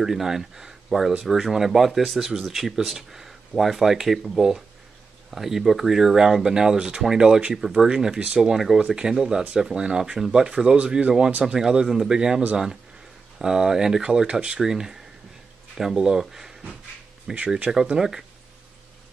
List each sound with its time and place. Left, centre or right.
0.0 s speech: centre
14.2 s speech: right
14.6 s speech: centre